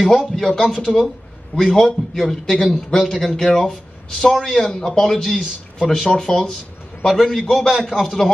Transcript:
We hope you are comfortable. We hope you are well taken care of. Sorry and apologies for the shortfalls. But when we go back after the